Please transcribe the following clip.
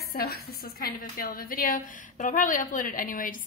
So this was kind of a fail of a video, but I'll probably upload it anyway just